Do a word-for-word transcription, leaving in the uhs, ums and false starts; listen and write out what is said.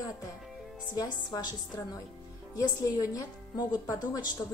Пятое. Связь с вашей страной. Если ее нет, могут подумать, что вы